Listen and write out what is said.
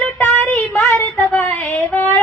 लुटारी मार दबाए वाळो।